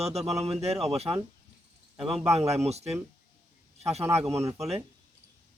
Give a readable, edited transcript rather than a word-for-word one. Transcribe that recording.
ধর্মাবলম্বীদের অবসান এবং বাংলায় মুসলিম শাসন আগমনের ফলে।